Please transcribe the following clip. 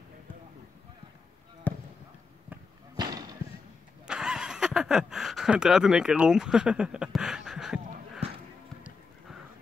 Hij draait in één keer rond.